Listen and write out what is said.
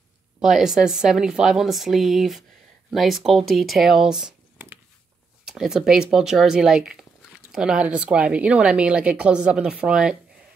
But it says 75 on the sleeve. Nice gold details. It's a baseball jersey. Like, I don't know how to describe it. You know what I mean? Like, it closes up in the front.